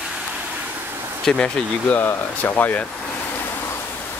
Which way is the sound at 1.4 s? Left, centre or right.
Centre.